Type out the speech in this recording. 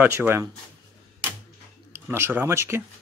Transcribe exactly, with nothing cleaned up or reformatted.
Сворачиваем наши рамочки.